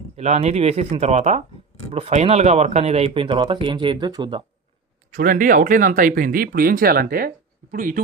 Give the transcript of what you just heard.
ఇలా అనేది వేసేసిన తర్వాత ఇప్పుడు ఫైనల్గా వర్క్ అనేది అయిపోయిన తర్వాత ఏం చేయొద్దో చూద్దాం. చూడండి, అవుట్లైన్ అంతా అయిపోయింది. ఇప్పుడు ఏం చేయాలంటే ఇప్పుడు ఇటు